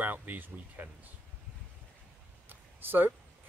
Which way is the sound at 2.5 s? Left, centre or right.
Right.